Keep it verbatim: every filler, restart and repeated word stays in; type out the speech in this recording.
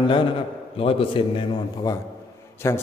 แล้วนะครับร้อยเปอร์เซ็นต์แน่นอนเพราะว่า ช่าง